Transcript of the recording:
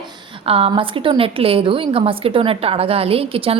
Mosquito net లేదు, ఇంకా mosquito net అడగాలి. కిచెన్.